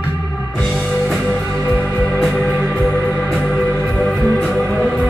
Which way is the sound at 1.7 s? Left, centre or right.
Centre.